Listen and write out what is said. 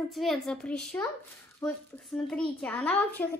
Цвет запрещен. Вот, смотрите, она вообще